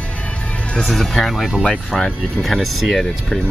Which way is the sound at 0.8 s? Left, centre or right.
Centre.